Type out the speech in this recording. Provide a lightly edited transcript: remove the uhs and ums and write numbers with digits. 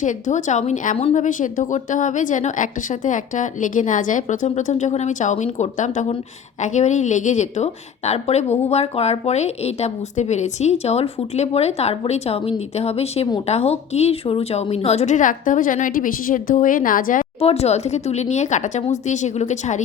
সেদ্ধ চাউমিন এমনভাবে সেদ্ধ করতে হবে যেন একটার সাথে একটা লেগে না যায়। প্রথম প্রথম যখন আমি চাউমিন করতাম তখন একেবারেই লেগে যেত। তারপরে বহুবার করার পরে এইটা বুঝতে পেরেছি, জল ফুটলে পরে তারপরেই চাউমিন দিতে হবে, সে মোটা হোক কি সরু চাউমিন। নজরে রাখতে হবে যেন এটি বেশি সেদ্ধ হয়ে না যায়। এরপর জল থেকে তুলে নিয়ে কাঁটা চামচ দিয়ে সেগুলোকে ছাড়িয়ে।